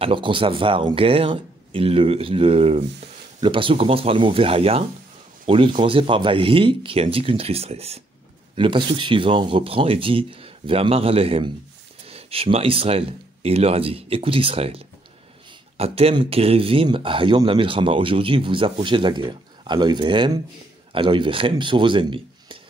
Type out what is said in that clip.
Alors quand ça va en guerre, le pasuk commence par le mot Vehaya, au lieu de commencer par Vayhi, qui indique une tristesse. Le pasuk suivant reprend et dit Ve'amar alehem, Shema Israël, et il leur a dit, écoute Israël, Atem kerevim hayom la milchama, aujourd'hui vous vous approchez de la guerre, Aloïvechem, sur vos ennemis.